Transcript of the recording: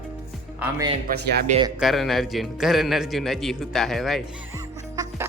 અમે પછી આ બે કરણ અર્જુન, કરણ અર્જુન હજી હુતા હે ભાઈ.